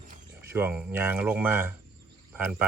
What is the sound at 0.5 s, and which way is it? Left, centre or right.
Speech, centre.